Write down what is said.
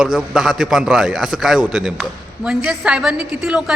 10 ते 15 आहे, असं काय होतं नेमकं? म्हणजे साहेबांनी किती लोकांना